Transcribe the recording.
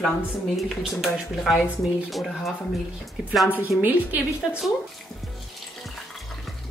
Pflanzenmilch, wie zum Beispiel Reismilch oder Hafermilch. Die pflanzliche Milch gebe ich dazu.